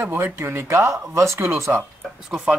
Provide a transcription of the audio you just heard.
वो है ट्यूनिका वस्कुलोसा। इसको।